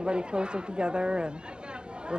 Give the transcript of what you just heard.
Everybody closer together and.